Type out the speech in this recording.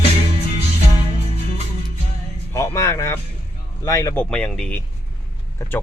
เพราะมากนะครับ ไล่ระบบมาอย่างดี กระจก